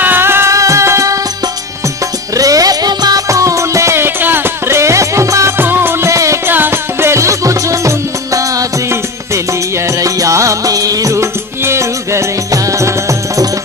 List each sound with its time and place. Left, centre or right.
0.0 s music: right
2.3 s music: right
3.3 s music: right
5.6 s music: right
6.5 s music: right